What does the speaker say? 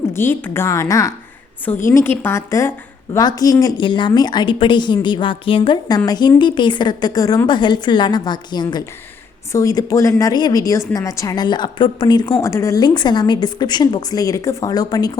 Keith கானா. So இன்றைக்கி பார்த்த வாக்கியங்கள் எல்லாமே அடிப்படை ஹிந்தி வாக்கியங்கள், நம்ம ஹிந்தி பேசுகிறதுக்கு ரொம்ப ஹெல்ப்ஃபுல்லான வாக்கியங்கள். ஸோ இது போல் நிறைய வீடியோஸ் நம்ம சேனலில் அப்லோட் பண்ணியிருக்கோம். அதோட லிங்க்ஸ் எல்லாமே டிஸ்கிரிப்ஷன் பாக்ஸில் இருக்குது, ஃபாலோ பண்ணிக்கோ.